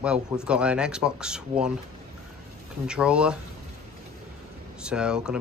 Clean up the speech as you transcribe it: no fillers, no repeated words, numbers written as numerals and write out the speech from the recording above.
Well, we've got an Xbox One controller, so going to